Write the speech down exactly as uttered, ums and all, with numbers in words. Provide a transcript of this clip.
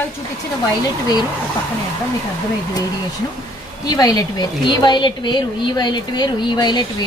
చూపించిన వైలెట్ వేరు, పక్కన వేద్దాం, మీకు అర్థమైంది వేరియేషన్. ఈ వైలెట్ వేరు, ఈ వైలెట్ వేరు, ఈ వైలెట్ వేరు, ఈ వైలెట్ వేరు.